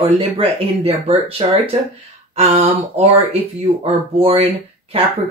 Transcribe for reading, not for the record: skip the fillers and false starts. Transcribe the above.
Or Libra in their birth chart, or if you are born Capricorn.